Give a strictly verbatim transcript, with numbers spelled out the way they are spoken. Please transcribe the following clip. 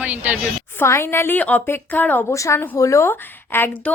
Interview. Finally অপেক্ষার অবসান হলো একদম।